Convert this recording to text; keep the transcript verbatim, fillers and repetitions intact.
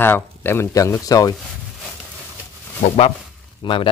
Thao để mình trần nước sôi. Bột bắp mà mình đã.